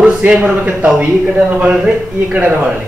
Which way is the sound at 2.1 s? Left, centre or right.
Right.